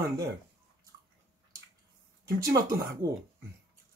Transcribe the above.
하는데 김치 맛도 나고.